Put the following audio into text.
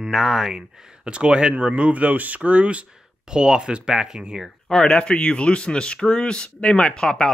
9. Let's go ahead and remove those screws, pull off this backing here. All right, after you've loosened the screws, they might pop out.